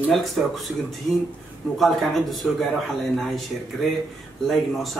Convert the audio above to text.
Meel kasta waa ku sugan tihiin, muuqaalkan cidda soo gaara waxaan leenahay share garee, like noo.